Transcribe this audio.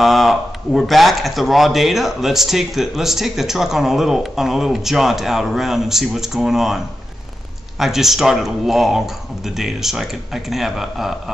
We're back at the raw data. Let's take the truck on a little jaunt out around and see what's going on. I've just started a log of the data so I can have a